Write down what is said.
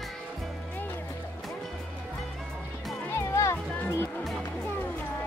では次。